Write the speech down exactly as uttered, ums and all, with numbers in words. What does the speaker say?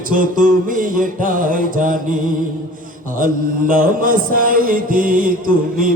তুমি এটাই জানি। আল্লামা সাইদি তুমি।